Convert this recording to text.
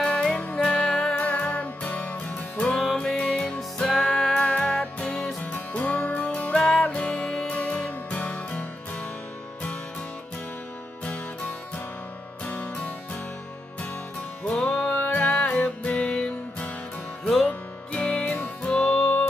And hide from inside this world I live. What I have been looking for.